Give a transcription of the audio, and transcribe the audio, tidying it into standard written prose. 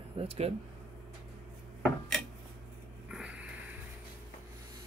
That's good.